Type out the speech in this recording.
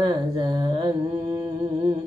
عن.